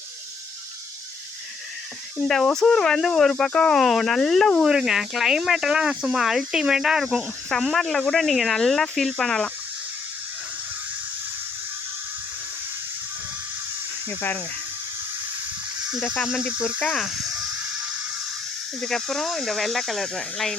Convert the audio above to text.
இந்த ஒசூர் வந்து ஒரு பக்கம் நல்ல ஊருங்க. கிளைமேட்டெல்லாம் சும்மா அல்டிமேட்டாக இருக்கும். சம்மரில் கூட நீங்கள் நல்லா ஃபீல் பண்ணலாம். இங்கே பாருங்கள், இந்த சம்மந்தி பூ இருக்கா, இதுக்கப்புறம் இந்த வெள்ளை கலர் லைன்.